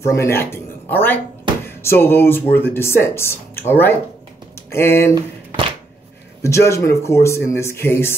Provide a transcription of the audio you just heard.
From enacting them. All right? So those were the dissents. All right? And the judgment, of course, in this case.